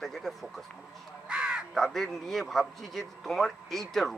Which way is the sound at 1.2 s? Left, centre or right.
Centre.